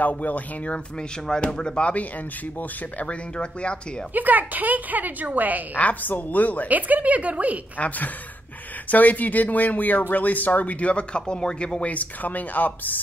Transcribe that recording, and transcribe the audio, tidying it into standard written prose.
We'll hand your information right over to Bobbi, and she will ship everything directly out to you. You've got cake headed your way. Absolutely. It's going to be a good week. Absolutely. So if you didn't win, we are really sorry. We do have a couple more giveaways coming up.